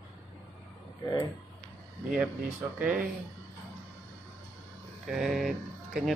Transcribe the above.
Okay, VFD is okay. Okay, can you